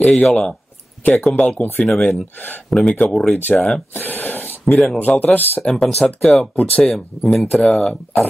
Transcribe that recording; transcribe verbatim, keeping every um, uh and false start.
Ei, hola. Què, com va el confinament? Una mica avorrit ja, eh? Mira, nosaltres hem pensat que potser mentre es